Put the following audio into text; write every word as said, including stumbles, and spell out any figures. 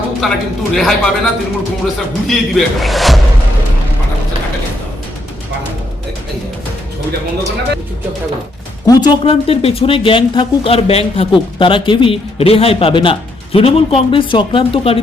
তারা কিন্তু রেহাই পাবে না, তৃণমূল কংগ্রেসরা ঘুরিয়ে দিবে একেবারে। পাটা হচ্ছে টাকা নিতে হবে। ছবিটা বন্ধ করে না, চুপচাপ থাকুন। কুচক্রান্তের পেছনে গ্যাং থাকুক আর ব্যাং থাকুক, তারা কেউই রেহাই পাবে না। তৃণমূল কংগ্রেস চক্রান্তকারী।